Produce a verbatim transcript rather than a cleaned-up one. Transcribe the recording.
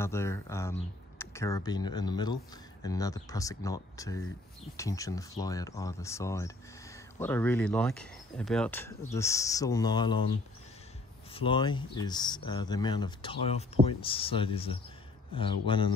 Another um, carabiner in the middle and another prusik knot to tension the fly at either side. What I really like about this silnylon fly is uh, the amount of tie-off points. So there's a uh, one and